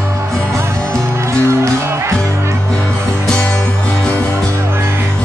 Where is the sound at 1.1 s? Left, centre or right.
Right.